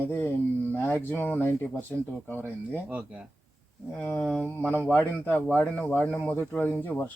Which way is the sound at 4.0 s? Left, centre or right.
Left.